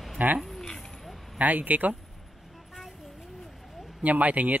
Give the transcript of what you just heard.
ហ៎ហើយគេកូនញ៉ាំបាយថ្ងៃងា។